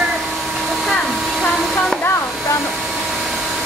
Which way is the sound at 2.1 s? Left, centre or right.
Left.